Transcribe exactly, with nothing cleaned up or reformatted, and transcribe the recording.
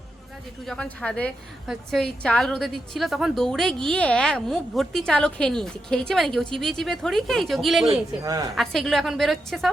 জেঠু যখন ছাদে হচ্ছে ওই চাল রোদে দিচ্ছিল, তখন দৌড়ে গিয়ে এক মুখ ভর্তি চালও খেয়ে নিয়েছে। খেয়েছে মানে কি, ও চিবিয়ে চিবিয়ে থোড়ি খেয়েছে, ও গিলে নিয়েছে। হ্যাঁ। আর সেগুলো এখন বেরোচ্ছে সব।